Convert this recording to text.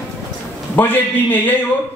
Budget दिने यही हो।